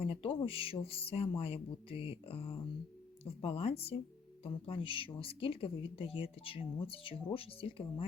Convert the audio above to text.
Того, що все має бути в балансі, в тому плані, що скільки ви віддаєте, чи емоцій, чи гроші, стільки ви маєте.